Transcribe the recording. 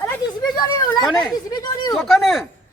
અરે જેસીબી ચોર્યું. કોને? જેસીબી ચોર્યું. ચોકને.